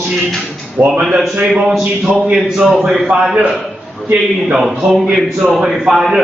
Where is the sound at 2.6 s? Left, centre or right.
Centre.